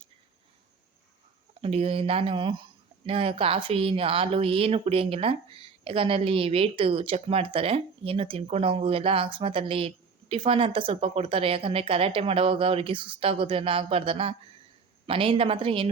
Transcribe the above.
ನೋಡಿ, ನಾನು ಕಾಫಿ, ಹಾಲು ಏನು ಕುಡಿಯೋಂಗಿಲ್ಲ. ಯಾಕಂದರೆ ಅಲ್ಲಿ ವೇಟು ಚೆಕ್ ಮಾಡ್ತಾರೆ. ಏನು ತಿನ್ಕೊಂಡು ಹೋಗು ಎಲ್ಲ. ಅಕಸ್ಮಾತ್ ಅಲ್ಲಿ ಟಿಫನ್ ಅಂತ ಸ್ವಲ್ಪ ಕೊಡ್ತಾರೆ. ಯಾಕಂದರೆ ಕರಾಟೆ ಮಾಡುವಾಗ ಅವರಿಗೆ ಸುಸ್ತಾಗೋದೆಲ್ಲ ಆಗಬಾರ್ದಲ್ಲ. ಮನೆಯಿಂದ ಮಾತ್ರ ಏನು.